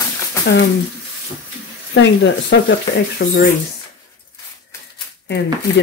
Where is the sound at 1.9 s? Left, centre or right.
Left.